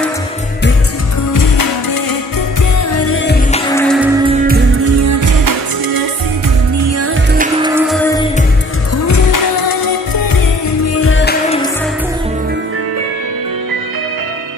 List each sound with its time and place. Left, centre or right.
1.3 s music: left
2.9 s music: left
3.5 s music: centre
4.8 s music: right
6.8 s music: right
7.6 s music: centre
8.9 s music: left
11.0 s music: left